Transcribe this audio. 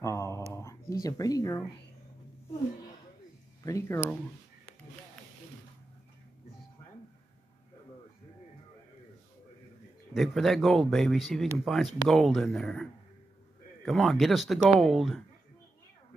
Oh, he's a pretty girl. Pretty girl. Dig for that gold, baby. See if you can find some gold in there. Come on, get us the gold.